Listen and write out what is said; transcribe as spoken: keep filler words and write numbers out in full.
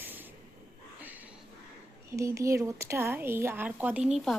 এদিক দিয়ে রোদটা এই আর কদিনই পাবো।